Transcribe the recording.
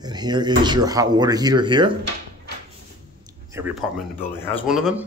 And here is your hot water heater here. Every apartment in the building has one of them.